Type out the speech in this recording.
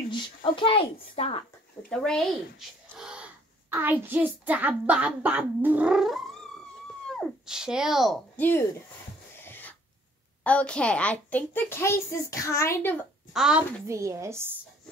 Okay, stop with the rage. I just chill, dude. Okay, I think the case is kind of obvious.